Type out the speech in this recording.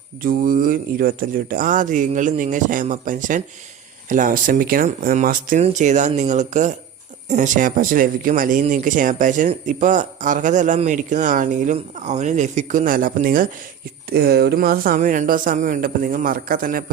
June 25 തൊട്ട്. ആ തീയതികളിൽ നിങ്ങൾ ക്ഷേമ പെൻഷൻ അല്ല, ക്ഷമിക്കണം, മസ്റ്ററിങ് ചെയ്താൽ നിങ്ങൾക്ക് ക്ഷേമ പെൻഷൻ ലഭിക്കും. അല്ലെങ്കിൽ നിങ്ങൾക്ക് ക്ഷേമ പെൻഷൻ ഇപ്പോൾ അർഹത എല്ലാം മേടിക്കുന്നതാണെങ്കിലും അവന് ലഭിക്കുന്നതല്ല. അപ്പം നിങ്ങൾ ഒരു മാസം സമയം, 2 മാസം സമയമുണ്ട്. അപ്പം നിങ്ങൾ മറക്കാതെ തന്നെ.